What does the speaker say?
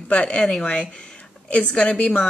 But anyway, it's going to be